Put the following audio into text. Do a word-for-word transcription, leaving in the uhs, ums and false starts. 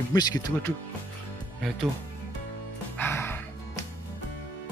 Gerimis gitu, aduh. Nah itu.